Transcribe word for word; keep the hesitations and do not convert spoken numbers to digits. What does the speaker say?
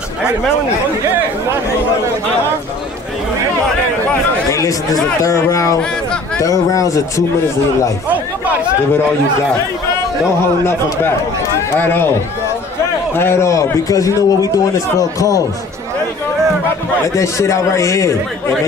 Hey, Melanie. Hey, listen, this is the third round. Third round's are two minutes of your life. Give it all you got. Don't hold nothing back. At all. At all. Because you know what we doing this for a cause. Let that shit out right here. And